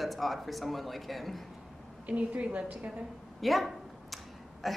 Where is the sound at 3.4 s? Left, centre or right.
Centre.